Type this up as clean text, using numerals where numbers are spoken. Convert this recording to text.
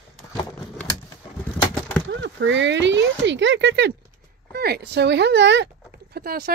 Oh, pretty easy. Good, good, good. All right, so we have that. Put that aside.